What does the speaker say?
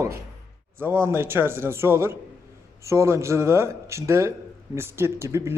Olur. Zamanla içerisine su alır. Su alınca da içinde misket gibi bir